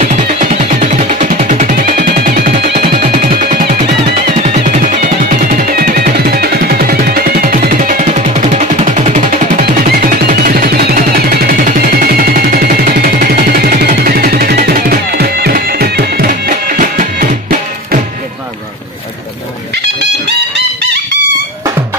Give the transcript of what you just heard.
(no speech)